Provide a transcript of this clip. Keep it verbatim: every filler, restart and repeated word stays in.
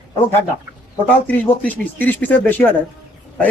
এবং ঠান্ডা। টোটাল তিরিশ বত্রিশ পিস, তিরিশ পিসের বেশি হয় না।